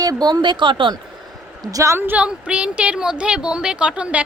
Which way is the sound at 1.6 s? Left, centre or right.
Right.